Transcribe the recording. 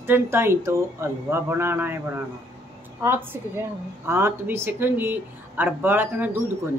दिन ताई तो हलवा बनाना है बनाना। आंत सिक जाए। आंत भी सिकेंगी और बालक ने दूध कोनी।